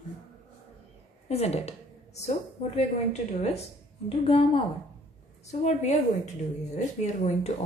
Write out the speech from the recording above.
Isn't it? So what we are going to do is into gamma 1. So what we are going to do here is we are going to